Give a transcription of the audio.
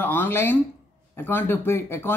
Online account.